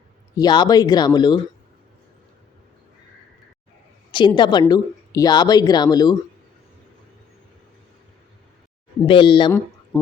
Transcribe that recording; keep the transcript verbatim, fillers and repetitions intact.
యాభై గ్రాములు, చింతపండు యాభై గ్రాములు, బెల్లం.